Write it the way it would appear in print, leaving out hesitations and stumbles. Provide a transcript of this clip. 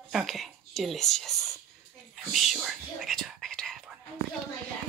Okay, delicious. I'm sure. I got to have one.